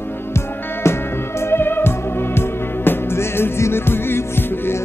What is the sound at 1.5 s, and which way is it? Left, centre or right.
Music, left.